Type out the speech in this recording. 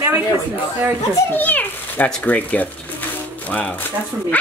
Merry Christmas. Merry Christmas. What's in here? That's a great gift. Wow. That's from me.